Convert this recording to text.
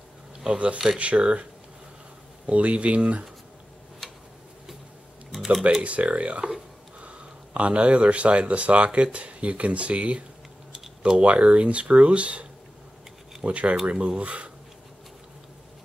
Of the fixture leaving the base area. On the other side of the socket, you can see the wiring screws, which I remove.